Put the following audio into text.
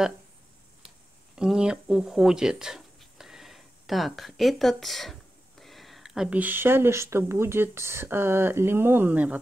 Не уходит. Так, этот обещали, что будет лимонного.